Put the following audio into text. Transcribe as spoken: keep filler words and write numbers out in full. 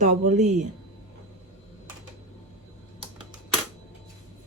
ตรอเบอรี่